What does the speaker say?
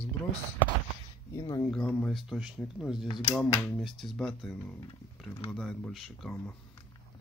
Сброс и на гамма источник. Ну, здесь гамма вместе с бетой, но преобладает больше гамма.